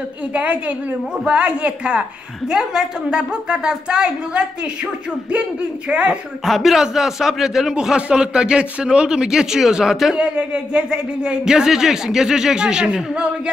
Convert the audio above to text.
İdare edebilirim, o bana yeter. Devletim de bu kadar sahiplik etti, şu bin bin şu. Ha, biraz daha sabredelim, bu hastalık da geçsin, oldu mu? Geçiyor zaten. Yerlere gezebileyim. Gezeceksin, gezeceksin şimdi. Ne olacak?